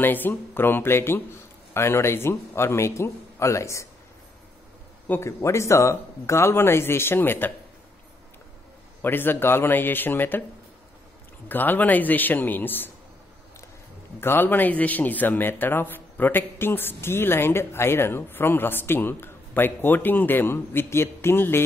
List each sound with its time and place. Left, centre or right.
0.0 s a man's voice: left
5.2 s a man's voice: left
9.0 s speech: left
11.4 s speech: left
14.2 s speech: left